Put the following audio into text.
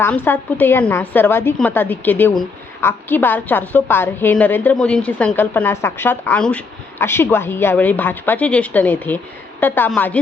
राम सातपुते यांना सर्वाधिक मताधिक्य देऊन "अबकी बार 400 पार" हे नरेंद्र मोदींची संकल्पना साक्षात आणू, अशी ग्वाही यावेळी भाजपाचे ज्येष्ठ नेते तथा माजी.